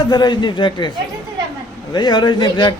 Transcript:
દરરોજની practice લઈએ, હરરોજની practice.